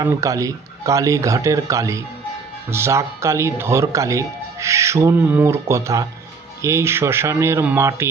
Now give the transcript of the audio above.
কালী, কালীঘাটের কালী, জাগ কালী ধর কালী, শুন মোর কথা, এই শ্মশানের মাটি।